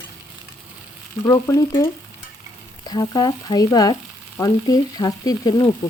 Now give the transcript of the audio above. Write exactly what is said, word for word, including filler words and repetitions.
ব্রোকলিতে থাকা ফাইবার অন্ত্রের স্বাস্থ্যের জন্য উপকারী।